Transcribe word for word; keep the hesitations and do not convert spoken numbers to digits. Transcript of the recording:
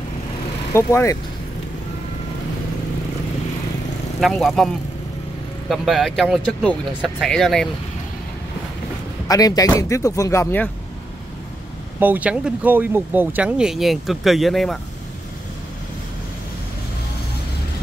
Cốt quá đẹp. Năm quả mâm. Gầm bệ ở trong là chất nụi là sạch sẽ cho anh em. Anh em trải nghiệm tiếp tục phần gầm nhé. Màu trắng tinh khôi, một màu trắng nhẹ nhàng cực kỳ anh em ạ.